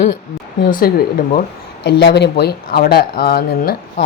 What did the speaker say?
Music ഇടുമ്പോൾ എല്ലാവരും പോയി അവിടെ നിന്ന്.